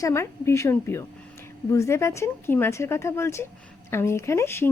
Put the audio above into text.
আমার ভীষণ প্রিয়। বুঝতে পারছেন কি মাছের কথা বলছি? আমি এখানে শিং।